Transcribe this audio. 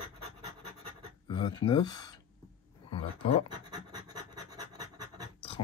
29, on l'a pas.